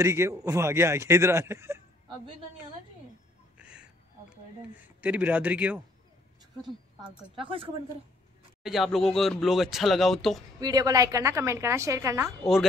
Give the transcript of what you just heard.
के वो आगे आ गया, इधर आ रहे। अभी तो नहीं आना चाहिए। तेरी बिरादरी के हो। रखो इसको, बंद करो। आप लोगों को अगर ब्लॉग अच्छा लगा हो तो वीडियो को लाइक करना, कमेंट करना, शेयर करना। और।